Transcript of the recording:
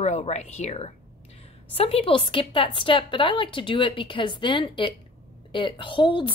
Right here. Some people skip that step, but I like to do it because then it holds